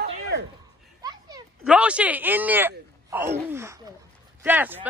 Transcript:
Go shit in there. Oh, that's